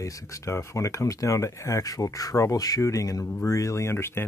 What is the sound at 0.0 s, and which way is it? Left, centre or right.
Speech, left.